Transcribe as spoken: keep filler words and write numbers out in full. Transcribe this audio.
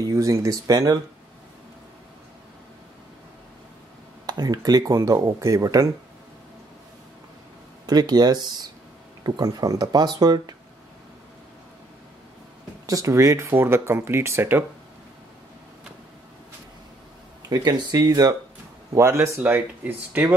Using this panel and click on the OK button. Click yes to confirm the password. Just wait for the complete setup. We can see the wireless light is stable.